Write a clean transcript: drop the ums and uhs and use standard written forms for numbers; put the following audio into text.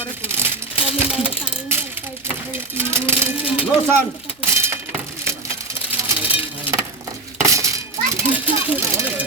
No sound.